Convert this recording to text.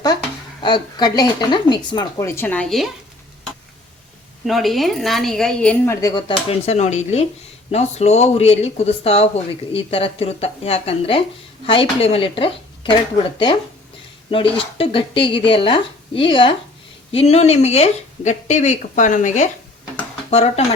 ಕಡಲೆ ಹಿಟ್ಟನ್ನು ಮಿಕ್ಸ್ ಮಾಡ್ಕೊಳ್ಳಿ ಚೆನ್ನಾಗಿ. ನೋಡಿ, ನಾನೀಗ ಏನು ಮಾಡಿದೆ ಗೊತ್ತಾ ಫ್ರೆಂಡ್ಸ? ನೋಡಿ, ಇಲ್ಲಿ ನಾವು ಸ್ಲೋ ಉರಿಯಲ್ಲಿ ಕುದಿಸ್ತಾ ಹೋಗ್ಬೇಕು ಈ ಥರ ತಿರುತ್ತಾ. ಯಾಕಂದರೆ ಹೈ ಫ್ಲೇಮಲ್ಲಿಟ್ಟರೆ ಕೆರಟ್ ಬಿಡುತ್ತೆ. ನೋಡಿ, ಇಷ್ಟು ಗಟ್ಟಿಗಿದೆಯಲ್ಲ. ಈಗ ಇನ್ನೂ ನಿಮಗೆ ಗಟ್ಟಿ ಬೇಕಪ್ಪ ನಮಗೆ ಪರೋಟ.